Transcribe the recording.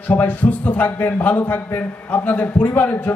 সবাই সুস্থ থাকবেন, ভালো থাকবেন, আপনাদের পরিবারের জন্য।